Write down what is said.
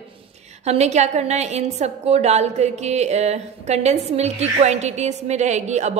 हमने क्या करना है, इन सबको डाल करके कंडेंस मिल्क की क्वांटिटी इसमें रहेगी। अब।